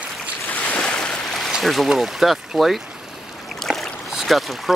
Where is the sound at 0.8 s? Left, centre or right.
Centre.